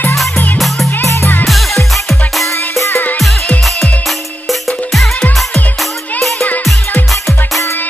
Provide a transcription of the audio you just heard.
(no speech)